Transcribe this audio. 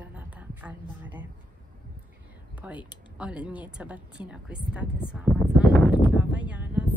Giornata al mare. Poi ho le mie ciabattine acquistate su Amazon, marchio Havaianas.